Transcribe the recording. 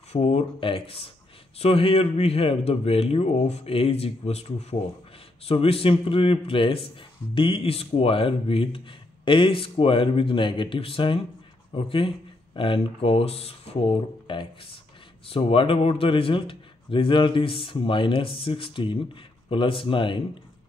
4x. So here we have the value of a is equals to 4. So we simply replace d square with a square with negative sign, okay, and cos 4x. So what about the result? Result is minus 16 plus 9.